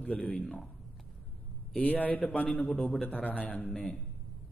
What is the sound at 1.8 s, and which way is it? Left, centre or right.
A man's voice, left.